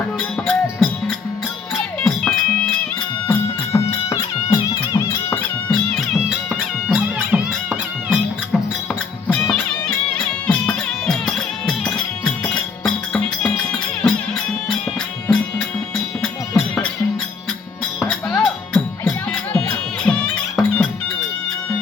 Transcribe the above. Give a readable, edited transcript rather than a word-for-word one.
நண்பா. ஐயா மகாராஜா.